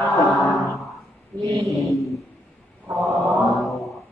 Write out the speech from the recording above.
阿弥陀。